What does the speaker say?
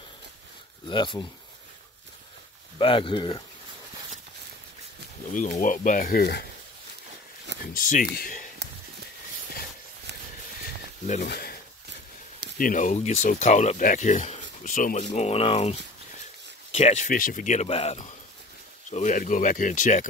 Left them back here. So we're gonna walk back here and see. Let them, you know, we get so caught up back here with so much going on. Catch fish and forget about them. So we had to go back here and check.